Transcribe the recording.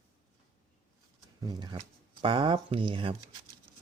นี่นะครับปั๊บนี่ครับ